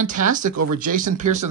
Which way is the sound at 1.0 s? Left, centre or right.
Right.